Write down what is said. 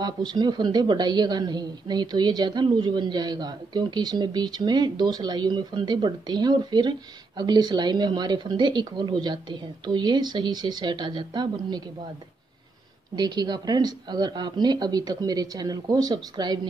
आप उसमें फंदे बढ़ाइएगा नहीं, नहीं तो ये ज़्यादा लूज बन जाएगा, क्योंकि इसमें बीच में दो सिलाइयों में फंदे बढ़ते हैं और फिर अगली सिलाई में हमारे फंदे इक्वल हो जाते हैं, तो ये सही से सेट आ जाता बनने के बाद। देखिएगा फ्रेंड्स, अगर आपने अभी तक मेरे चैनल को सब्सक्राइब नहीं